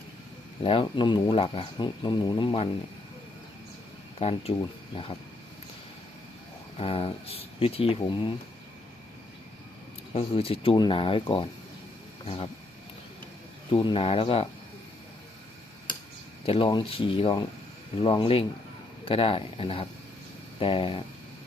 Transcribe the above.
แล้วนมหนูหลักอะนมหนูน้ำมัน การจูนนะครับ วิธีผม ก็คือจะจูนหนาไว้ก่อน นะครับ จูนหนาแล้วก็ จะลองขี่ลองเร่ง ก็ได้นะครับ แต่